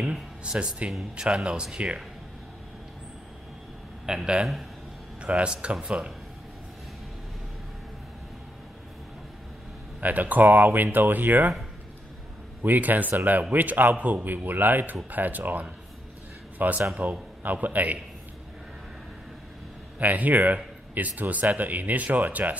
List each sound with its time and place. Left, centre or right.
0.0 s a sound: centre
1.1 s speech: centre
4.0 s speech: centre
9.9 s a man's voice: right
12.6 s a man's voice: right
20.0 s speech: right